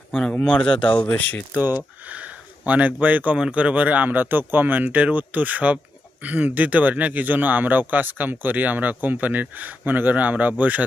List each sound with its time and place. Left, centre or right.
0.2 s speech: centre
1.1 s speech: left
1.6 s speech: right
3.3 s speech: centre